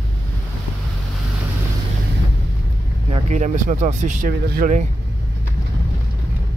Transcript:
Nějaký den bychom to asi ještě vydrželi.